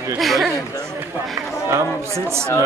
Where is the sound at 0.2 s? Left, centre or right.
Centre.